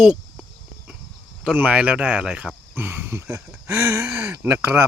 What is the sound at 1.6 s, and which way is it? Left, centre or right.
Speech, right.